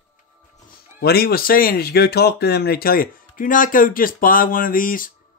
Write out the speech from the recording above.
What he was saying is you go talk to them and they tell you, do not go just buy one of these.